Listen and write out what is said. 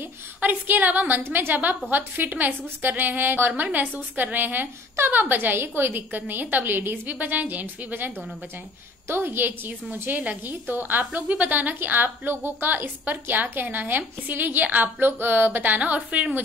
और इसके अलावा मंथ में जब आप बहुत फिट महसूस कर रहे हैं, नॉर्मल महसूस कर रहे हैं, तब आप बजाइए, कोई दिक्कत नहीं है। तब लेडीज भी बजाएं, जेंट्स भी बजाएं, दोनों बजाएं। तो ये चीज मुझे लगी, तो आप लोग भी बताना कि आप लोगों का इस पर क्या कहना है, इसीलिए ये आप लोग बताना और फिर मुझे।